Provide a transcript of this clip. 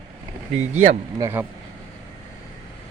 ดีเยี่ยมนะครับ